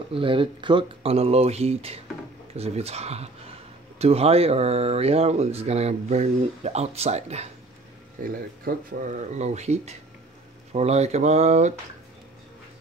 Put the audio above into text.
Let it cook on a low heat, because if it's too high or yeah, it's gonna burn the outside. Okay, let it cook for low heat for like about